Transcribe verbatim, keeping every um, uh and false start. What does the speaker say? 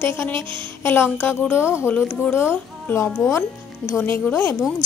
তো এখানে লঙ্কা গুঁড়ো, হলুদ গুঁড়ো, লবণ, ধনে গুঁড়ো এবং